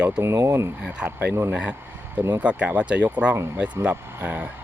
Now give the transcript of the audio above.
ยวตรงโน้นถัดไปนู่นนะฮะตรงนู้นก็กะว่าจะยกร่องไว้สำหรับ